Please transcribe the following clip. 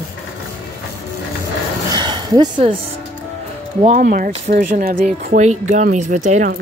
This is Walmart's version of the Equate gummies, but they don't